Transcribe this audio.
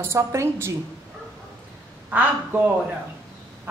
Só prendi. Agora,